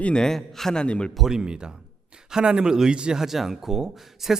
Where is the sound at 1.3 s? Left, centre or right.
Centre.